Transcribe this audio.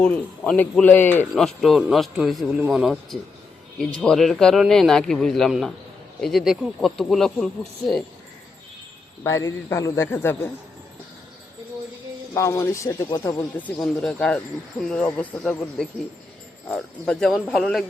ফুল অনেকগুলাই নষ্ট নষ্ট হয়েছে বলে মনে হচ্ছে, কি ঝড়ের কারণে নাকি বুঝলাম না। এই যে দেখুন কতগুলো ফুল ফুটছে, বাইরে ভালো দেখা যাবে। মামনির সাথে কথা বলতেছি বন্ধুরা, ফুলের অবস্থাটা দেখি আর যেমন ভালো লাগবে।